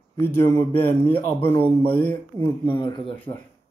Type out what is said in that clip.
Videomu beğenmeyi, abone olmayı unutmayın arkadaşlar.